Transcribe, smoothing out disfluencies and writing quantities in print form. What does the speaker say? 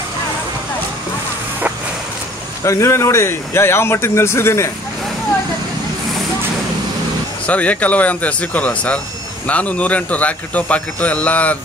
ಇವಾಗ ನೀವೇ ನೋಡಿ ಯಾವ ಮಟ್ಟಿಗೆ ನಿಲ್ಸಿದ್ದೀನಿ ಸರ್. ಏಕಲವ್ಯ ಅಂತ ಹೆಸರು ಕೊಡಲ್ಲ ಸರ್. ನಾನು 108 ರಾಕೆಟು ಪಾಕೆಟು ಎಲ್ಲ.